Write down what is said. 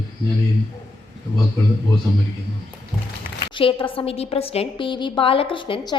ഞാൻ ഈ വാക്കുകൾ ഉപസംഹരിക്കുന്നു. ക്ഷേത്രസമിതി president PV Balakrishnan.